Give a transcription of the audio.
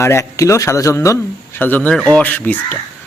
আর 1 kilo সাদা চন্দন, সাদা চন্দনের অস বীজটা।